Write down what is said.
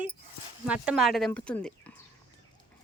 మొత్తం ఆడ తెంపుతుంది.